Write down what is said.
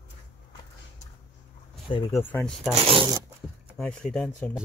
There we go, friends, that's all nicely done. So.